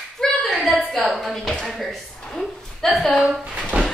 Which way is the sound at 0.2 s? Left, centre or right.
Centre.